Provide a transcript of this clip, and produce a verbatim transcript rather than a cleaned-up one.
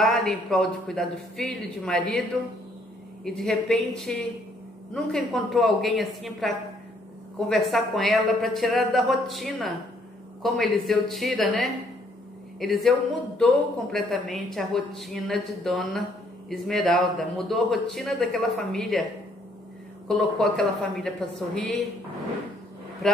Em prol de cuidar do filho, de marido, e de repente nunca encontrou alguém assim para conversar com ela, para tirar da rotina, como Eliseu tira, né? Eliseu mudou completamente a rotina de Dona Esmeralda, mudou a rotina daquela família, colocou aquela família para sorrir, para